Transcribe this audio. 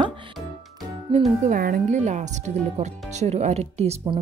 ഇനി നിങ്ങൾക്ക് വേണമെങ്കിൽ ലാസ്റ്റ് ഇതിൽ കുറച്ചൊരു അര ടീസ്പൂൺ.